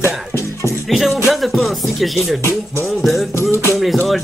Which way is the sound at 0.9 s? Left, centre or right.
Centre.